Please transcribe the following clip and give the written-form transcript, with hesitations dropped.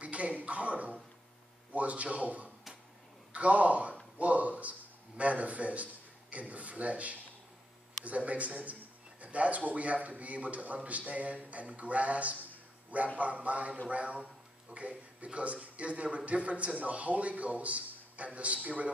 Became carnal was Jehovah. God was manifest in the flesh. Does that make sense? And that's what we have to be able to understand and grasp, wrap our mind around, okay? Because is there a difference in the Holy Ghost and the Spirit of